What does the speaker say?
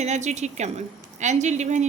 Energy ঠিক কেমন? Angel, divine.